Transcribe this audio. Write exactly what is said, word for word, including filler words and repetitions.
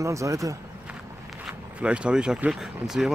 Anderen Seite. Vielleicht habe ich ja Glück und sehe